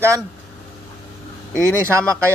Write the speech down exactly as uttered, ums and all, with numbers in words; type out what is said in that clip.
Kan? Ini sama kayak.